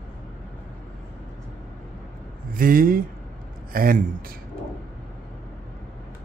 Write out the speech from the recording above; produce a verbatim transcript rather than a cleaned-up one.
The end.